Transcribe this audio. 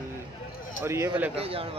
और ये वाले का?